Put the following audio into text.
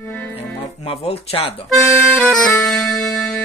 É uma volteada, ó.